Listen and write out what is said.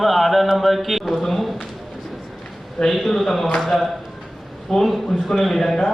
ఆధార్ నంబర్కి కోసము రైతులు తమ వద్ద ఫోన్ ఉంచుకునే విధంగా.